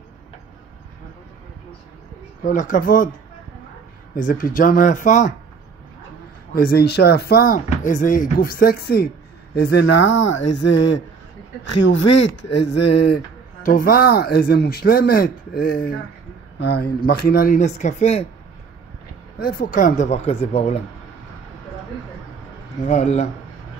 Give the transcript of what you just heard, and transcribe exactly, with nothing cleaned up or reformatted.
כל הכבוד. איזה פיג'מה יפה, איזה אישה יפה, איזה גוף סקסי, איזה נאה, איזה חיובית, איזה טובה, איזה מושלמת. אה, מכינה לי נס קפה. איפה קיים דבר כזה בעולם? וואלה.